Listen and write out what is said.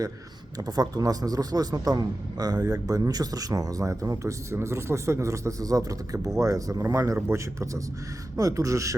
По факту у нас не зрослось, ну там якби нічого страшного, знаєте. Ну, тобто не зрослось сьогодні, зростеться завтра, таке буває, це нормальний робочий процес. Ну і тут же ж.